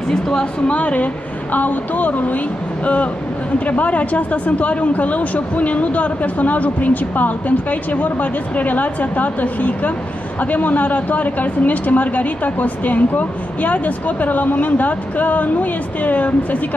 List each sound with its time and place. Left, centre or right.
0.1 s a woman's voice: centre
0.7 s a woman's voice: left